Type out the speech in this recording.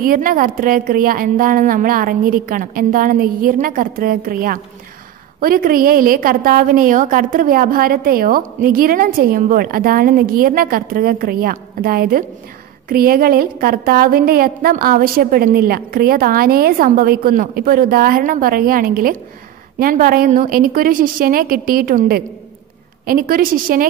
നിഗീർണ കർത്തൃക്രിയ എന്താണെന്ന് നമ്മൾ അറിഞ്ഞിരിക്കണം. എന്താണ് നിഗീർണ കർത്തൃക്രിയ? ഒരു ക്രിയയിൽ കർത്താവിനെയോ കർത്തൃവ്യാപാരത്തെയോ നിഗീരണം ചെയ്യുമ്പോൾ അതാണ് നിഗീർണ കർത്തൃക്രിയ. അതായത് ക്രിയകളിൽ കർത്താവിന്റെ യത്നം ആവശ്യപ്പെടുന്നില്ല, ക്രിയ താനേ സംഭവിക്കുന്നു. ഇപ്പോൾ ഒരു ഉദാഹരണം പറയുകയാണെങ്കിൽ ഞാൻ പറയുന്നു, എനിക്കൊരു ശിഷ്യനെ കിട്ടിയിട്ടുണ്ട്. എനിക്കൊരു ശിഷ്യനെ